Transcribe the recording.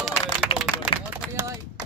बहुत बढ़िया भाई।